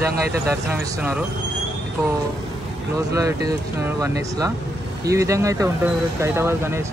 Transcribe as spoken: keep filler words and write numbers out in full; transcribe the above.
విధంగా అయితే దర్శనం ఇస్తున్నారు. మీకు క్లోజ్లో ఎటు చూస్తున్నారు వన్ ఎక్స్లా. ఈ విధంగా అయితే ఉంటుంది ఖైరతాబాద్ గణేష్.